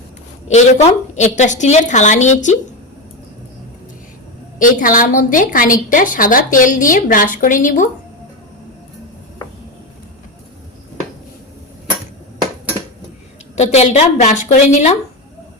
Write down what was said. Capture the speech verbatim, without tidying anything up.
এইরকম একটা স্টিলের থালা নিয়েছি। এই থালার মধ্যে খানিকটা সাদা তেল দিয়ে ব্রাশ করে নিব। তো তেলটা ব্রাশ করে নিলাম।